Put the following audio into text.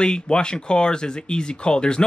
Washing cars is an easy call. There's no